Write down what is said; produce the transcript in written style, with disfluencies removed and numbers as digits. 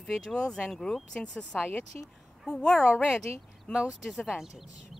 Individuals and groups in society who were already most disadvantaged.